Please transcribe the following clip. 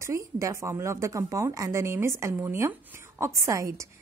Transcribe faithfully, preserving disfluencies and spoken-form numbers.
three, the formula of the compound, and the name is aluminum oxide.